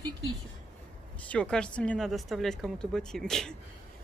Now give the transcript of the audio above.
Все, кажется, мне надо оставлять кому-то ботинки.